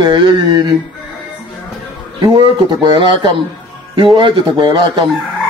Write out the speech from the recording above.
Na-enye gị nri, iwe ekotekwara n'aka m, iwe echetakwara n'aka m.